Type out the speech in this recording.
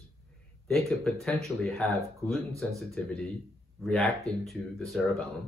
They could potentially have gluten sensitivity reacting to the cerebellum.